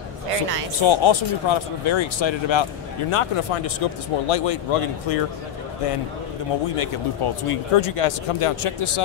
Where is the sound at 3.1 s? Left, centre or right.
Left.